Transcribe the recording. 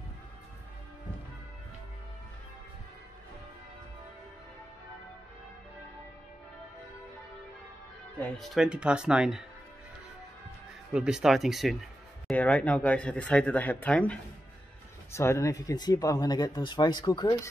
Okay, it's 20 past 9. We'll be starting soon. Yeah, right now guys, I decided I have time. So I don't know if you can see, but I'm gonna get those rice cookers.